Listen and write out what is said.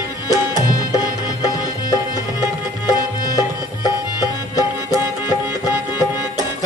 (no speech)